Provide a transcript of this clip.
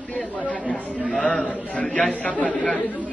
Ah, pero ya está para atrás.